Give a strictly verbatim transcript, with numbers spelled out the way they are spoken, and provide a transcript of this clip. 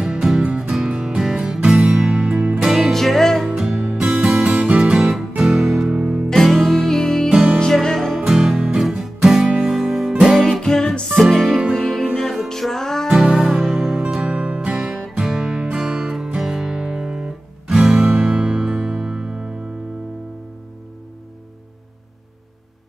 Angie, Angie, they can say we never tried.